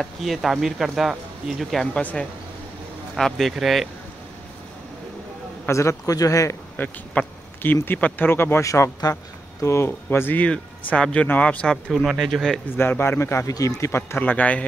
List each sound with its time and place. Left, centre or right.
0.0 s speech: centre
2.0 s speech: centre
3.2 s speech: centre
5.7 s a man's voice: left
6.8 s speech: left
10.9 s speech: centre
12.7 s speech: left
13.5 s a man's voice: left
14.1 s speech: left